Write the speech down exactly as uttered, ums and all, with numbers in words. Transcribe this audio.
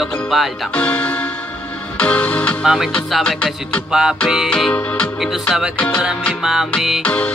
Compartan. Mami, tú sabes que soy tu papi y tú sabes que tú eres mi mami.